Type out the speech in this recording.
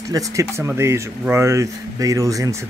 Let's tip some of these rove beetles into